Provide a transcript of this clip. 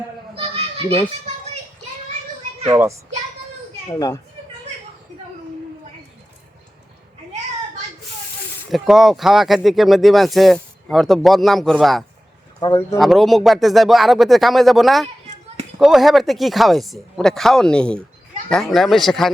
বিদেশ। সব আছে। না। কও খাওয়া খাদ্য কেমনে দিবানছে, আবার তো বদনাম করবা। আবার অমুক বাড়িতে যাইবো, আরেক বাড়িতে কামে যাবো না, কবো হ্যাঁ বাড়িতে কি খাওয়াইছে, ওটা খাওয়ার নেই। হ্যাঁ না, সে খায়।